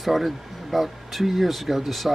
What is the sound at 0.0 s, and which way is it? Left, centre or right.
Speech, centre.